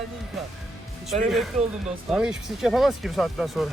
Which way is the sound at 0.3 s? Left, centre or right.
Centre.